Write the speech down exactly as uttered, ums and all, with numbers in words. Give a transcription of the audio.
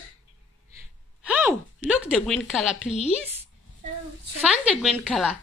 Oh, look the green color, please. Find the green color.